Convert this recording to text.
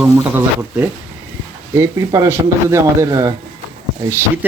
মোটা তাজা করতে। এই প্রিপারেশনটা যদি আমাদের শীতে।